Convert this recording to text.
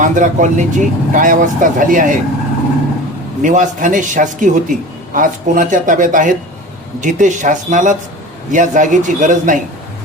मांजरा कॉलनीची काय अवस्था झाली आहे. निवासस्थाने शासकीय होती, आज कोणाच्या ताब्यात आहेत? जिथे शासनालाच या जागेची गरज नाही.